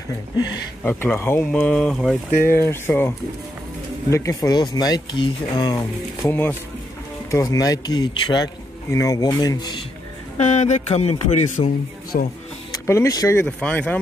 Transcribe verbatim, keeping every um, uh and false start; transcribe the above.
Oklahoma right there. So looking for those Nike um, Pumas, those Nike track, you know, woman. Uh, they're coming pretty soon. So, but let me show you the finds. I'm